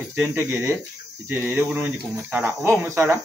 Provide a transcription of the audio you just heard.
Ekitentegere kitereere bulungi ku musala oba omusala.